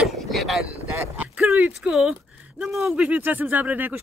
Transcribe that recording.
Nie będę. Króliczku, no mógłbyś mnie czasem zabrać na jakąś